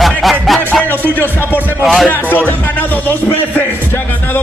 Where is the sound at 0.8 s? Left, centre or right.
Left.